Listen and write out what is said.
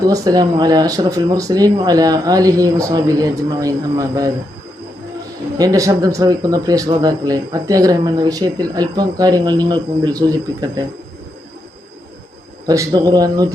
വസ്സലാമു അലാ അഷ്റഫിൽ മുർസലീൻ വഅലാ ആലിഹി വസ്വഹബിഹി അജ്മഈൻ. അമ്മാ ബഅദ്. എന്റെ ശബ്ദം ശ്രവിക്കുന്ന പ്രിയ ശ്രോതാക്കളെ, അത്യാഗ്രഹം എന്ന വിഷയത്തിൽ അല്പം കാര്യങ്ങൾ നിങ്ങൾക്ക് മുമ്പിൽ സൂചിപ്പിക്കട്ടെ. പരിശുദ്ധ ഖുർആൻ.